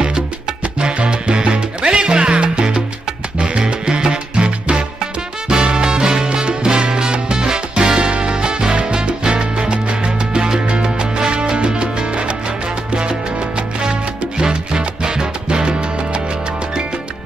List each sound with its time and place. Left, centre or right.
0.7 s salsa music: right
3.4 s music: right
6.2 s salsa music: right
7.4 s music: right
8.1 s salsa music: right